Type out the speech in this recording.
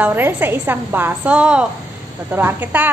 Laurel sa isang baso. Tuturuan kita.